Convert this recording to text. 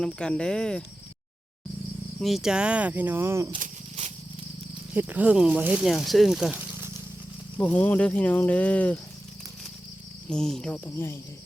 นำกันเด้อ นี่จ้าพี่น้อง เห็ดเผิ้งบ่ เห็ดหยัง ซื่อกะบ่ฮู้เด้อพี่น้องเด้อ นี่ดอกบักใหญ่เลย